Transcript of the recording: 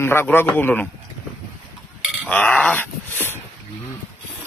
Ragu-ragu, Bung Dono. Ah.